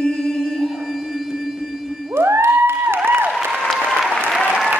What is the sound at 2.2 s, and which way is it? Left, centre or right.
Music, right.